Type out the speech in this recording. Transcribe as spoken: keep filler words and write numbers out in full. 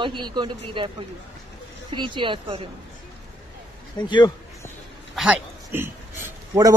He's going to be there for you. Three cheers for him. Thank you. Hi. What about?